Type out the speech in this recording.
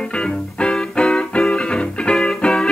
(no speech)